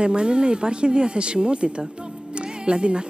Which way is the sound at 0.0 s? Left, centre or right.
Right.